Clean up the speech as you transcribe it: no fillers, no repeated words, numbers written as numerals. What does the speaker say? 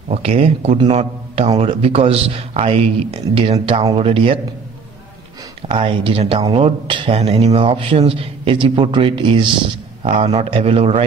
Okay, could not download because I didn't download it yet. I didn't download. And animal options, HD portrait is not available right.